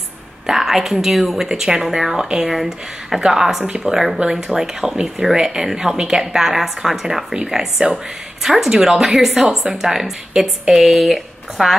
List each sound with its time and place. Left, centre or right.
0.5 s a woman's voice: centre